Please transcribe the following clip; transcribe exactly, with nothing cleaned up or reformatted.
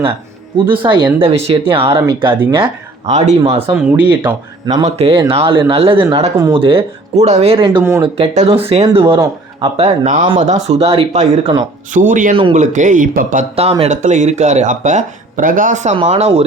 புதுசாக எந்த விஷயத்தையும் ஆரம்பிக்காதீங்க. ஆடி மாதம் முடியட்டும். நமக்கு நாலு நல்லது நடக்கும்போது கூடவே ரெண்டு மூணு கெட்டதும் சேர்ந்து வரும். அப்போ நாம தான் சுதாரிப்பாக இருக்கணும். சூரியன் உங்களுக்கு இப்போ பத்தாம் இடத்துல இருக்காரு. அப்போ பிரகாசமான ஒரு